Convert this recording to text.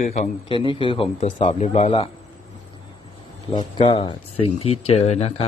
คือของเคสนี้คือผมตรวจสอบเรียบร้อยละ แล้วก็สิ่งที่เจอนะครั